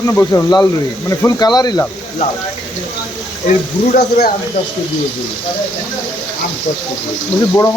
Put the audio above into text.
বলছিলাম লাল রুই, মানে ফুল কালারই লাল। লাল। এর ব্রুড আছে ভাই 8-10 কেজি ওজন, 8-10 কেজি। বলছি বড়।